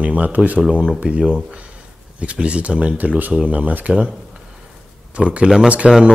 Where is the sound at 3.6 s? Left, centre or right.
Right.